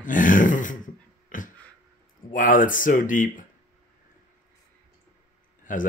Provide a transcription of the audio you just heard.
Wow, that's so deep. How's